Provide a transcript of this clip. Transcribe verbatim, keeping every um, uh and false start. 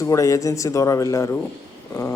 కూడా ఏజెన్సీ ద్వారా వెళ్ళారు.